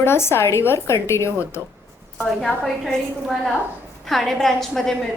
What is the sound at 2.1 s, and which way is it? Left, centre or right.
A woman's voice, centre.